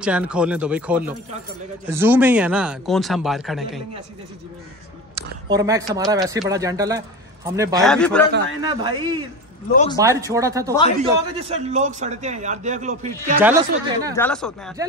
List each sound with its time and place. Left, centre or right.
0.0 s speech: centre
5.1 s a woman's voice: centre
7.7 s speech: centre
8.6 s a man's voice: centre
13.4 s speech: centre
14.1 s speech: centre
14.8 s speech: centre